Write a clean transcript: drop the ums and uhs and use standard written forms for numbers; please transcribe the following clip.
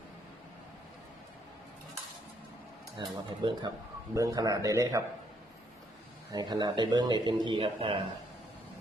วัดให้เบิ้งครับ เบิ้งขนาดได้เลยครับ ให้ขนาดได้เบิ้งในเต็มที่ครับ